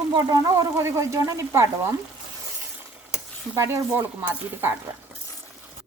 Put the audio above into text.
போட்டோன்னா ஒரு கொதி கொதிச்சோன்னே நிப்பாட்டுவோம். நிப்பாட்டி ஒரு போலுக்கு மாற்றிட்டு காட்டுறேன்.